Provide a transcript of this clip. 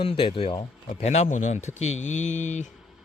근데도요, 배나무는 특히 이